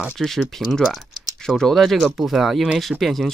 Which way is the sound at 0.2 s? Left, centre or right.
Centre.